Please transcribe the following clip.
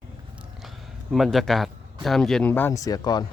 บรรยากาศยามเย็นบ้านเสียกร